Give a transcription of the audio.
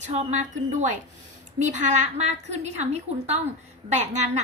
ชอบมากขึ้นด้วย มีภาระมากขึ้นที่ทำให้คุณต้องแบกงานหนัก